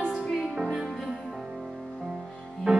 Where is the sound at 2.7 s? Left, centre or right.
Right.